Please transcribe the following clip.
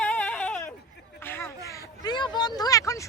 প্রিয় বন্ধু, এখন।